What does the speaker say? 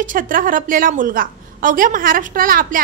छत्र हरपलेला मुलगा अवघ्या महाराष्ट्राला आपल्या.